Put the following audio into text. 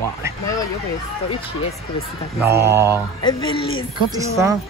Ma io voglio questo, io ci esco vestita così. No. È bellissimo. Quanto sta?